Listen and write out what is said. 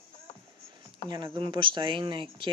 Για να δούμε πώς θα είναι και.